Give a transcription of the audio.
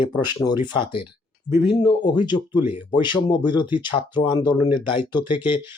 প্রশ্ন রিফাতের। বিভিন্ন অভিযোগ তুলে বৈষম্য বিরোধী ছাত্র আন্দোলনের দায়িত্ব থেকে